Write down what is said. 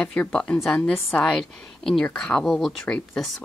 Have your buttons on this side and your cobble will drape this way.